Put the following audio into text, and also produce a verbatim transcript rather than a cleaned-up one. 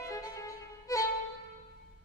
(no speech)